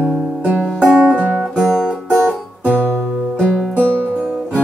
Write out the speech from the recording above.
(no speech)